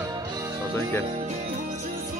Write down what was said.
小声一点。